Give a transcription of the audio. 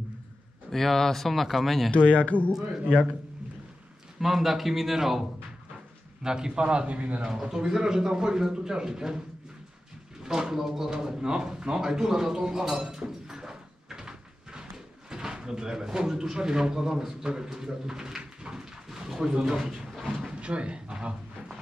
Ja som na kamene. To je jak... Mám taký minerál. Taký parádny minerál. A to vyzerá, že tam chodí na tú ťažiť, ne? Tam sú naukladané. No, no. Aj tu na tom, aha. No dreve. Že tu všade naukladané sú tak, keby na tu chodil ťažiť. Čo je? Aha.